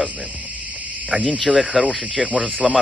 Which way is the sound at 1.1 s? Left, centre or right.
Centre.